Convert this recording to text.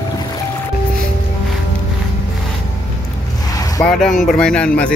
Padang permainan masih